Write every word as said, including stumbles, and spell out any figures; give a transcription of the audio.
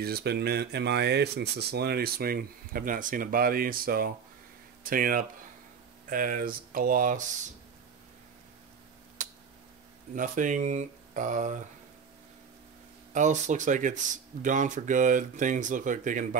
He's just been M I A since the salinity swing. I've not seen a body, so taking it up as a loss. Nothing uh, else looks like it's gone for good. Things look like they can buy.